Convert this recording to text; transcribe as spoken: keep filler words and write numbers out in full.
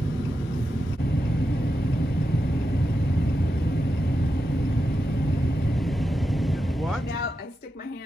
What? Now I stick my hand.